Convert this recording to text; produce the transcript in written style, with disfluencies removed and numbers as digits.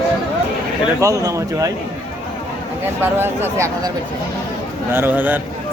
এটা কত দাম হচ্ছে ভাই? 12,000 আছে, 8,000 বেশি। 12,000।